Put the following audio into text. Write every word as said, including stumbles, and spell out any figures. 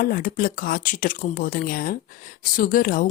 அடுப்பில் காய்ச்சிட்டு இருக்கும் போதுங்க சுகர்.